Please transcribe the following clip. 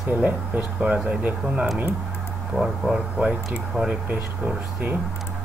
সেলে পেস্ট করা যায়। দেখুন, আমি পরপর কয়েকটি ঘরে পেস্ট করছি।